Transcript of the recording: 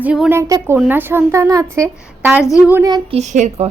জীবনে একটা কন্যা সন্তান আছে, তার জীবনে আর কিসের কষ্ট।